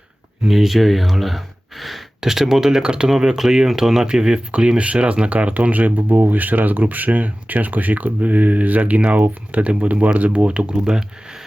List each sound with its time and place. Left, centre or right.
0.4 s speech: centre
4.0 s speech: right